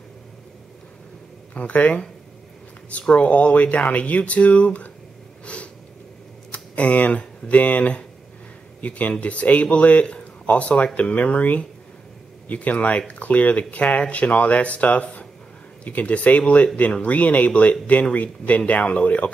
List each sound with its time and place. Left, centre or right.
1.5 s speech: left
5.4 s snort: left
6.5 s speech: left